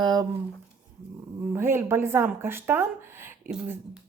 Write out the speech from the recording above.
Гель-бальзам каштан.